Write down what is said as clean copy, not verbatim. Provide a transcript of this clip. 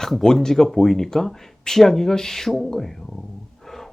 뭔지가 보이니까 피하기가 쉬운 거예요.